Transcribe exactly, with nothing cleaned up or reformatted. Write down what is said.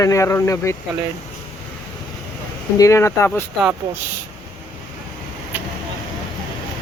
Renovate pa rin. Hindi na natapos-tapos.